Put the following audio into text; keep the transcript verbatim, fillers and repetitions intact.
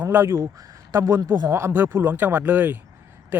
ของเราอยู่ตำบลภูหออำเภอภูหลวงจังหวัดเลย แต่